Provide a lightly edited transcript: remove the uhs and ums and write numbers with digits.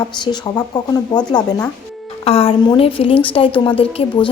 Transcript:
সে স্বভাব কখনো বদলাবে না। আর মনের ফিলিংসটাই তোমাদেরকে বোঝা।